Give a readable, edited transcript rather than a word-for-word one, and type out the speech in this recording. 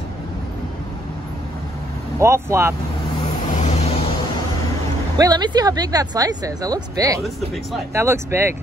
All flop. Wait, let me see how big that slice is. It looks big. Oh, this is a big slice. That looks big.